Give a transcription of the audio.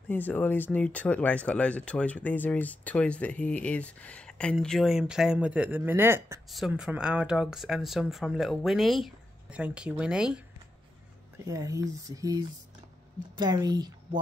These are all his new toys. Well, he's got loads of toys, but these are his toys that he is enjoying playing with at the minute. Some from our dogs and some from little Winnie. Thank you, Winnie. But yeah, he's very